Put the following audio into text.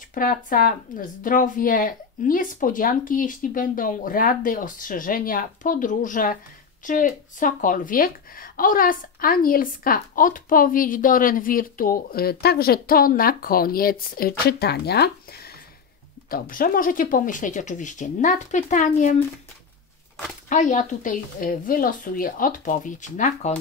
Praca, zdrowie, niespodzianki, jeśli będą, rady, ostrzeżenia, podróże czy cokolwiek, oraz anielska odpowiedź Doreen Virtue, także to na koniec czytania. Dobrze, możecie pomyśleć oczywiście nad pytaniem, a ja tutaj wylosuję odpowiedź na koniec.